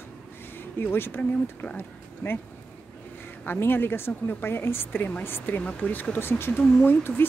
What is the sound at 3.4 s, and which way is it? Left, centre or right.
Speech, left.